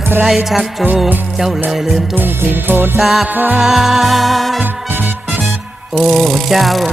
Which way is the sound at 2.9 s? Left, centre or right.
Centre.